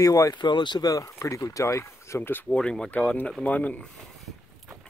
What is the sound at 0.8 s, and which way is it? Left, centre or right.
Speech, left.